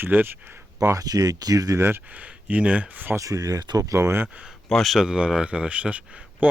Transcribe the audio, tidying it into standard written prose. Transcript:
İşçiler bahçeye girdiler. Yine fasulye toplamaya başladılar arkadaşlar. Bu